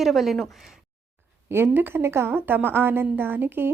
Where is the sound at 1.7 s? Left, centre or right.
Right.